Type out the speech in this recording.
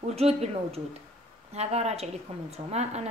والجود بالموجود، هذا راجع لكم نتوما. أنا.